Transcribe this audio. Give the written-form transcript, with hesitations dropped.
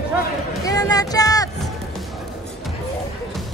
Get in there, Chaps!